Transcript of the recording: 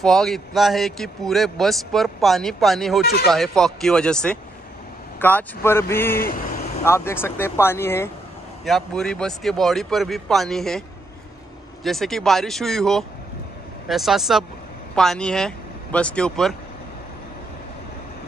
Fog इतना है कि पूरे बस पर पानी पानी हो चुका है फॉग की वजह से। कांच पर भी आप देख सकते हैं पानी है, या पूरी बस के बॉडी पर भी पानी है, जैसे कि बारिश हुई हो ऐसा सब पानी है बस के ऊपर।